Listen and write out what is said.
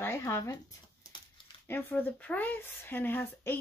I haven't. And for the price, and it has